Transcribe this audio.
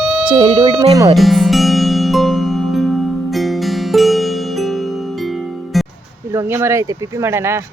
Childhood memories. ಇಲ್ಲಿ ಹೊಂಗೆ ಮರ ಐತೆ, ಪಿಪಿ ಮಾಡೋಣ.